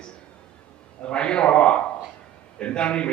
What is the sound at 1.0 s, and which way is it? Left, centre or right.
A man's voice, centre.